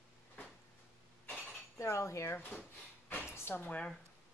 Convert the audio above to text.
They're all here somewhere.